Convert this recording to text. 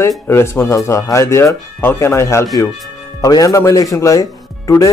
Response आउँछ, "Hi there, how can I help you?" अब यहाँनिर मैले एकछिनको लागि टुडे।